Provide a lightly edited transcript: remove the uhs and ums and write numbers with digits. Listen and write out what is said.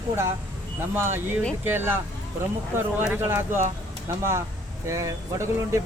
ಕೂಡ ನಮ್ಮ ಈ ಇದಕ್ಕೆ ಎಲ್ಲ ಪ್ರಮುಖ ರೂವಾರಿಗಳಾದ ನಮ್ಮ ಬಡಗಲುಂಡಿ.